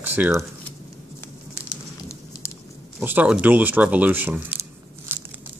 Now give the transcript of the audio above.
Here. We'll start with Duelist Revolution.